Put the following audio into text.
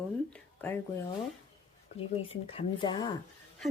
깔고요. 그리고 이것은 감자.